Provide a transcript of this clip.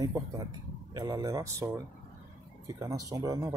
É importante ela levar sol, né? Ficar na sombra, ela não vai.